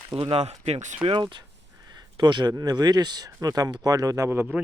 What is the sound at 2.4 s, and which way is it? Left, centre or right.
Speech, right.